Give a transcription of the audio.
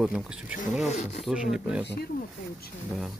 Вот нам костюмчик понравился, тоже непонятно. Фирма получается. Да.